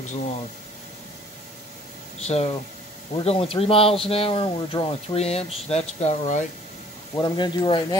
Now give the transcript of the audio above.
Along. So we're going 3 miles an hour. We're drawing 3 amps. That's about right. What I'm going to do right now.